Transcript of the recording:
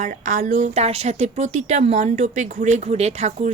আলো, তার সাথে প্রতিটা মণ্ডপে ঘুরে ঘুরে ঠাকুর।